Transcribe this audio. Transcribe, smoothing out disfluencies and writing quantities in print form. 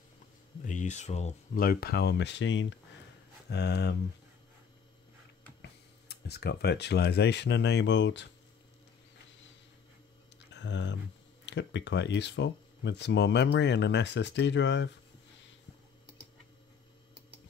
A useful low power machine. It's got virtualization enabled. Could be quite useful with some more memory and an SSD drive.